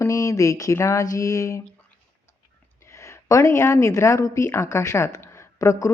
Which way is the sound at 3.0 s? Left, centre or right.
Left.